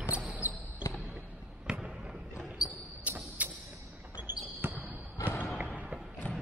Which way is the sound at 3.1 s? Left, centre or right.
Right.